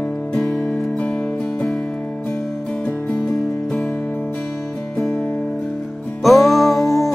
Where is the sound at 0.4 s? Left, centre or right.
Centre.